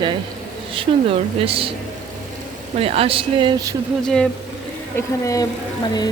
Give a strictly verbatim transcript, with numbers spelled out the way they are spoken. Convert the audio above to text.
যায়। সুন্দর বেশ, মানে আসলে শুধু যে এখানে মানে।